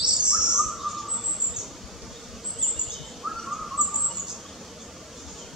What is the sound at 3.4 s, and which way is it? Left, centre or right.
Bird, centre.